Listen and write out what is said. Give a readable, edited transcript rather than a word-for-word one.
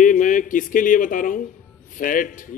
मैं किसके लिए बता रहा हूँ? फैट।